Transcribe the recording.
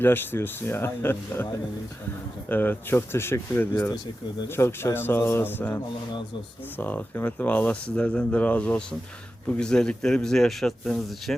İlaç diyorsun yani. Aynen hocam, aynen inşallah hocam. Evet, çok teşekkür ediyorum. Biz teşekkür ederiz. Çok çok sağ Ayağınıza sağlık olasın. hocam. Allah razı olsun. Sağ ol kıymetlim. Allah sizlerden de razı olsun. Bu güzellikleri bize yaşattığınız için.